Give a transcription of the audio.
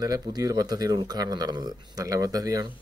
ഇന്നലെ പുതിയൊരു പദ്ധതിയുടെ ഉദ്ഘാടനം നടന്നത്. നല്ല പദ്ധതിയാണ്.